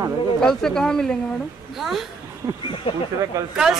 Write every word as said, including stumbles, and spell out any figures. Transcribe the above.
कल से कहाँ मिलेंगे मैडम? हाँ? पूछ रहे कल से। कल।